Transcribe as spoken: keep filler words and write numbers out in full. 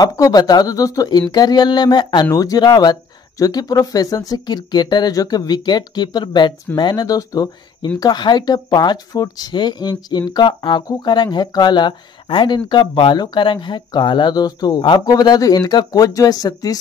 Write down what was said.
आपको बता दूं दोस्तों, इनका रियल नेम है अनुज रावत, जो कि प्रोफेशन से क्रिकेटर है, जो कि wicket keeper batsman है दोस्तों। इनका हाइट है पाँच फुट छः इंच, इनका आंखों का रंग है काला एंड इनका बालों का रंग है काला दोस्तों। आपको बता दूं इनका कोच जो है सतीश।